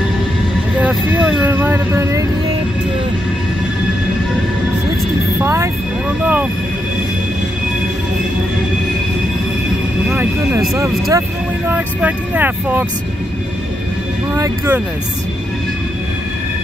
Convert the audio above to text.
I got a feeling that it might have been 88 to 65. I don't know. My goodness, I was definitely not expecting that, folks. My goodness.